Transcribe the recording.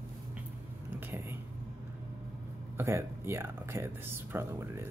Okay. Okay, yeah, okay, this is probably what it is.